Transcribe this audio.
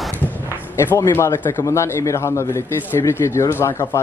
F10 Mimarlık takımından Emirhan'la birlikteyiz. Tebrik ediyoruz. Anka.